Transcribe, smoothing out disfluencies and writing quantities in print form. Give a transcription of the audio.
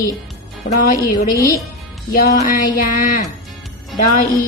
รออิริ ยออายา ดออี